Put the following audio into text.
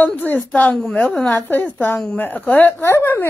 Ń twist tongue mi, ó fi máa twist tongue mi. Kò pẹ́ mi.